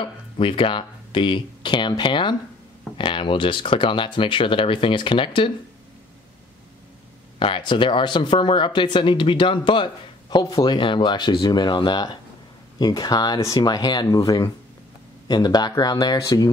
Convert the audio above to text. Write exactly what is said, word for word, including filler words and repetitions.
We've got the CamPan, and we'll just click on that to make sure that everything is connected. All right, so there are some firmware updates that need to be done, but hopefully, and we'll actually zoom in on that, you can kind of see my hand moving in the background there, so you